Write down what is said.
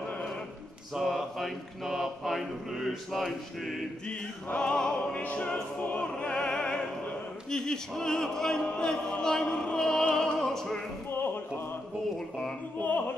Sah ein Knab ein Röslein stehn, die launische Forelle. Ich hört ein Bächlein rauschen, wohlan, wohlan, wohlan.